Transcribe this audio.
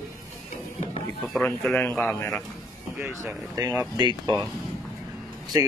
Ipa-front ko lang yung camera. Guys, ito yung update ko. Kasi